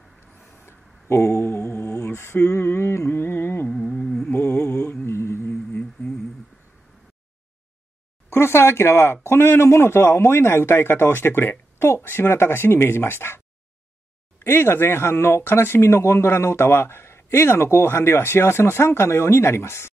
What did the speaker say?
蓮沼に。黒澤明はこの世のものとは思えない歌い方をしてくれと志村隆に命じました。映画前半の悲しみのゴンドラの歌は、映画の後半では幸せの賛歌のようになります。